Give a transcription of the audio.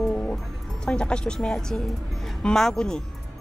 선인장까지 조심해야지. 마구니.